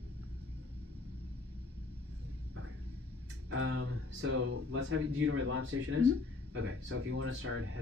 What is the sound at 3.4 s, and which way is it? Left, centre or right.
Speech, right.